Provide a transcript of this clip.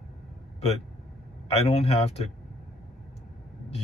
But I don't have to.